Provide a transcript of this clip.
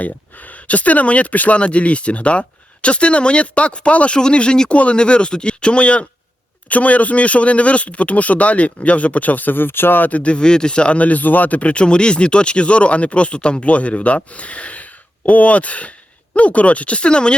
Частина монет пішла на делістінг, да? Частина монет так впала, що вони вже ніколи не виростуть. І чому я розумію, що вони не виростуть? Тому що далі я вже почав все вивчати, дивитися, аналізувати, причому різні точки зору, а не просто там блогерів. Да? От. Ну, коротше, частина монет.